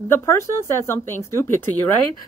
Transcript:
The person said something stupid to you, right?